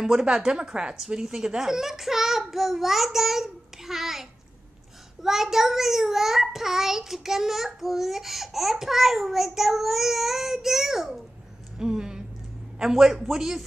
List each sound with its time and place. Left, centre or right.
0.0 s a child's voice: centre
11.8 s a sound: centre
12.7 s speech: centre